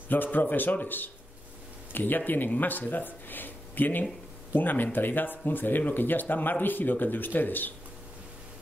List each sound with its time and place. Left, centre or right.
0.1 s speech: left